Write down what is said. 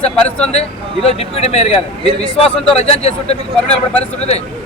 పరిస్థితి ఉంది. ఈరోజు డిప్యూటీ మేయర్ గారు మీరు విశ్వాసంతో రిజైన్ చేస్తుంటే మీకు పరువు నిలబడే పరిస్థితి ఉంది.